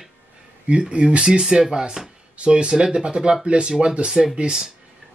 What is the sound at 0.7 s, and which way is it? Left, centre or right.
Speech, right.